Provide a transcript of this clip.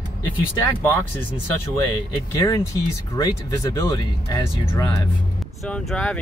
If you stack boxes in such a way, it guarantees great visibility as you drive. So I'm driving.